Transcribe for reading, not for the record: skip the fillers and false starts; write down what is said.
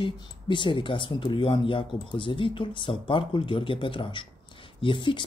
Biserica Sfântului Ioan Iacob Hozevitul sau Parcul Gheorghe Petrașcu. E fix.